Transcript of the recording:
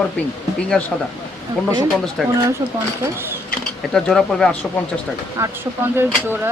Pink, pink আর সাদা, 1550 টাকা। 1550। এটা জোড়া পড়বে 850 টাকা। 850 জোড়া।